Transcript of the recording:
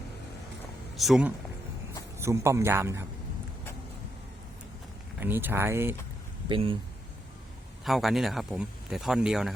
ซุ้มป้อมยามนะครับ อันนี้ใช้เป็น เท่ากันนี่แหละครับผมแต่ท่อนเดียวนะ